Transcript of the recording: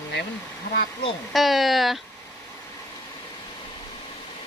ไงมันพับลง เออ